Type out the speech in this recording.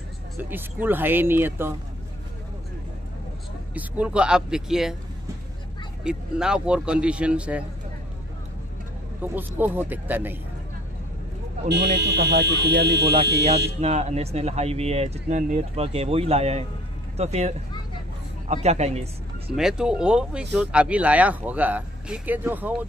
तो स्कूल है ही नहीं है, तो स्कूल को आप देखिए, इतना पुअर कंडीशंस है, तो उसको वो देखता नहीं है। उन्होंने तो कहा कि क्लियरली बोला कि यहाँ जितना नेशनल हाईवे है, जितना नेटवर्क है, वो ही लाया है, तो फिर आप क्या कहेंगे इस? मैं तो वो भी जो अभी लाया होगा, ठीक है, जो हो।